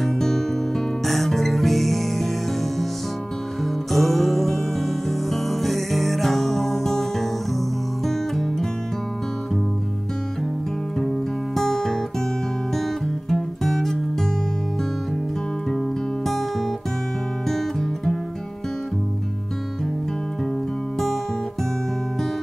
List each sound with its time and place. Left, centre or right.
0.0 s music: centre
3.9 s music: centre
11.0 s music: centre
13.3 s music: centre
17.5 s music: centre